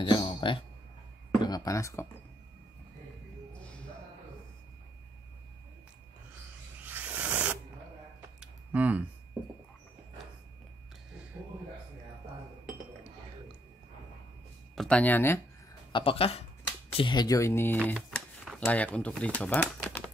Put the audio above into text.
Aja nggak apa ya, udah nggak panas kok. Pertanyaannya, apakah Cihejo ini layak untuk dicoba?